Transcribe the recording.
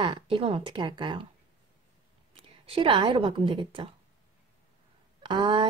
이건 어떻게 할까요? She를 I로 바꾸면 되겠죠. I.